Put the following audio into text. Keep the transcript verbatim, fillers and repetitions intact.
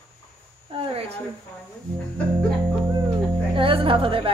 All right. It doesn't help that they're back.